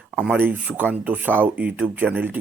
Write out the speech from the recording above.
আমার এই সুকান্ত সাউ ইউটিউব চ্যানেলটি।